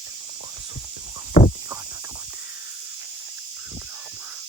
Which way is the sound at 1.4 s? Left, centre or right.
Left.